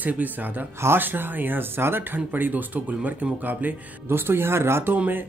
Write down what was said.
से भी ज्यादा हार्श रहा, यहाँ ज्यादा ठंड पड़ी दोस्तों गुलमर्ग के मुकाबले। दोस्तों यहाँ रातों में